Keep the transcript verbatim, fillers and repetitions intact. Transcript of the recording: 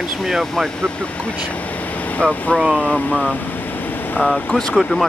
Reminds me of my trip to Cusco, uh, from uh, uh, Cusco to Machu.